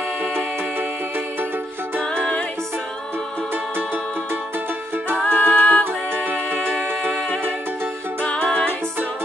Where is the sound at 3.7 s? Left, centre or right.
Right.